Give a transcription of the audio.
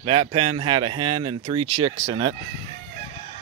That pen had a hen and 3 chicks in it.